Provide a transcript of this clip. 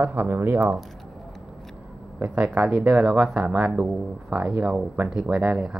ก็ถอด memory ออก ไปใส่ card reader แล้วก็สามารถดูไฟล์ที่เราบันทึกไว้ได้เลยครับ